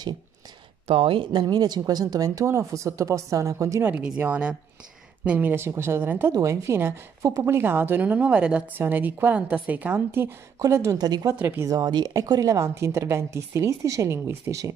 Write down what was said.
Poi, dal 1521 fu sottoposto a una continua revisione. Nel 1532, infine, fu pubblicato in una nuova redazione di 46 canti con l'aggiunta di quattro episodi e con rilevanti interventi stilistici e linguistici.